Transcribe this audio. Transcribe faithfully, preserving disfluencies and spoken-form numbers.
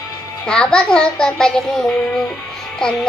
Kenapa kalau panjang mulu? Karena.